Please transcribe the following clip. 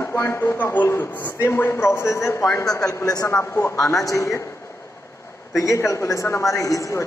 1.2 का whole cube, same वही process है, पॉइंट का कैलकुलेशन आपको आना चाहिए, तो ये कैलकुलेशन हमारे इजी हो।